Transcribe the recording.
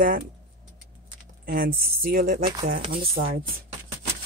That and seal it like that on the sides.